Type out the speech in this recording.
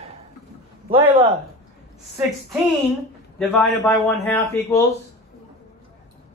Layla, 16 divided by 1/2 equals?